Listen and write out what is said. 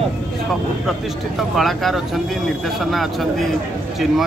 ସବୁ ପ୍ରତିଷ୍ଠିତ କଳାକାର ଅଛନ୍ତି, ନିର୍ଦ୍ଦେଶନା ଅଛନ୍ତି ଚିନ୍ମୟ।